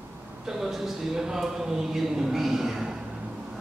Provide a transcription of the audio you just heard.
How about you, Steven? How often are you getting to be here?